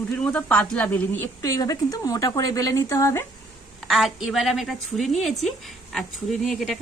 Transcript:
রুটির মতো পাতলা বেলে নিই, একটু এইভাবে কিন্তু মোটা করে বেলে নিতে হবে। আর এবারে আমি একটা ছুরি নিয়েছি, আর ছুরি নিয়ে এটাকে